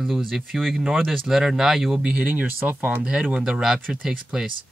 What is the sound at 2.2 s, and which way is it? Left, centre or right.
Speech, right.